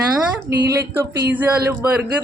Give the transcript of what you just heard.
నీ లెక్క పిజ్జాలు, బర్గర్.